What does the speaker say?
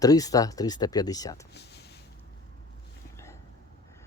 300-350.